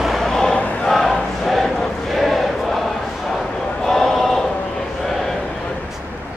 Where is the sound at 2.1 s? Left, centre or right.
Centre.